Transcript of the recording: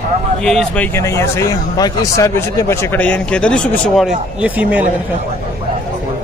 ये इस भाई के नहीं है, सही है। बाकी इस साइड पे जितने बच्चे खड़े हैं इनके ददी सुबह से वाले, ये फीमेल है मेरे ख्याल।